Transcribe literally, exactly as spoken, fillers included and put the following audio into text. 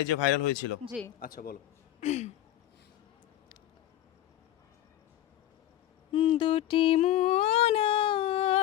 যে ভাইরাল হয়েছিল। জি। আচ্ছা বলো। দুটি মন।